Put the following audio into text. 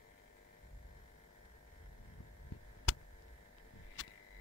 (no speech)